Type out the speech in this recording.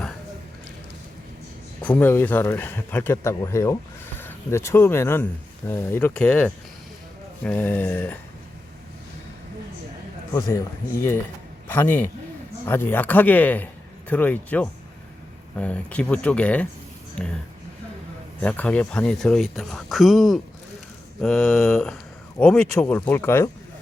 구매 의사를 밝혔다고 해요. 근데 처음에는 이렇게 보세요. 이게 반이 아주 약하게 들어있죠. 기부 쪽에 약하게 반이 들어있다가 그 어미촉을 볼까요?